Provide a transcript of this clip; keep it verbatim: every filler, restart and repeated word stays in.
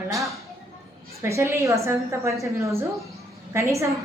Specially ఈ వసంత పంచమి రోజు కనీసం.